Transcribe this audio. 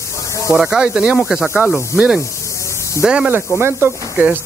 Por acá y teníamos que sacarlo. Miren, déjenme les comento que